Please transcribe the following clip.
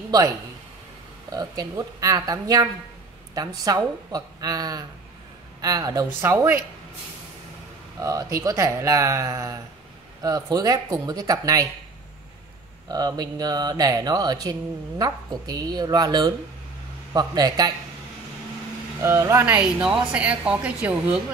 97, Kenwood A85, 86 hoặc A ở đầu 6 ấy, thì có thể là phối ghép cùng với cái cặp này. Mình để nó ở trên nóc của cái loa lớn hoặc để cạnh. Loa này nó sẽ có cái chiều hướng.